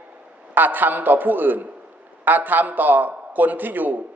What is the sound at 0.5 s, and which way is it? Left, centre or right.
A man's voice, right.